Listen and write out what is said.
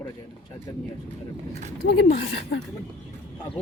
করা যায় না, চার্জার নিয়ে আসো। তোমাকে মাথা।